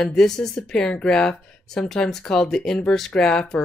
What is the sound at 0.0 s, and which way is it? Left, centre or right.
Speech, centre.